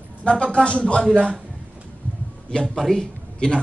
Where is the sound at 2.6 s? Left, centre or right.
Centre.